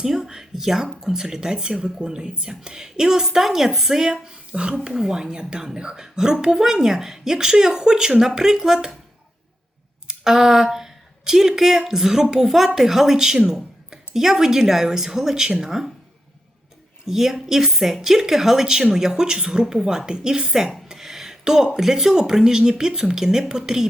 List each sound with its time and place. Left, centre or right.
0.0 s speech: centre
10.1 s speech: centre
17.1 s speech: centre